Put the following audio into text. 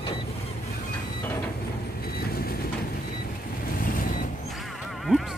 Whoops.